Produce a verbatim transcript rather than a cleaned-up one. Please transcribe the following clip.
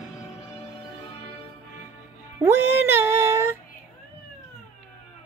Winner!